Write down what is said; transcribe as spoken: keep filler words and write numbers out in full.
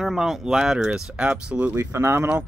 Mount ladder is absolutely phenomenal.